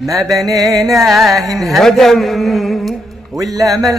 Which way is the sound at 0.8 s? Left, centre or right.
Centre.